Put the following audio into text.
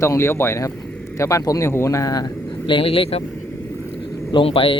ต้องเลี้ยวบ่อยนะครับ แถวบ้านผมเนี่ยโหนาแปลงเล็กๆครับ ลงไป